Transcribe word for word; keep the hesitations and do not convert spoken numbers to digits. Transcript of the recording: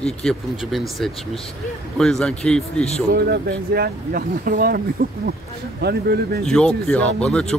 İlk yapımcı beni seçmiş. O yüzden keyifli iş oldu. Muzo'yla benzeyen yanlar var mı yok mu? Hani böyle Yok ya, bana çok.